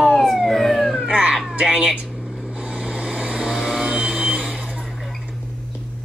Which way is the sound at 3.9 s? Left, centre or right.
Centre.